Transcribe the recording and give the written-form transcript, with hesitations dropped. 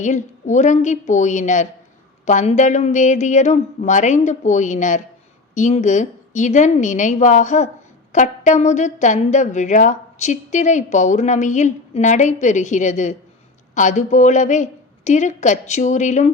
உறங்கிப் போயினர். பந்தலும் வேதியரும் மறைந்து போயினர். இங்கு இதன் நினைவாக கட்டமுது தந்த விழா சித்திரை பௌர்ணமியில் நடைபெறுகிறது. அதுபோலவே திருக்கச்சூரிலும்.